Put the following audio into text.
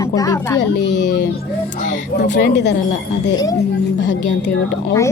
ಅಂದ್ಕೊಂಡಿದ್ವಿ. ಅಲ್ಲಿ ನಮ್ಮ ಫ್ರೆಂಡ್ ಇದ್ದಾರಲ್ಲ, ಅದೇ ಭಾಗ್ಯ ಅಂತ ಹೇಳ್ಬಿಟ್ಟು ಅವ್ರ.